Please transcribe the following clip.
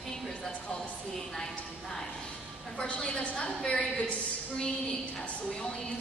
Pancreas, that's called a CA19-9. Unfortunately, that's not a very good screening test, so we only use